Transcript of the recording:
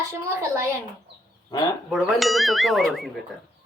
সময় খেলাই আমি। হ্যাঁ? বড় ভাইর লগে তর্ক করস নি বেটা?